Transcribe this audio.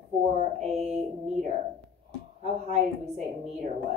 For a meter. How high did we say a meter was?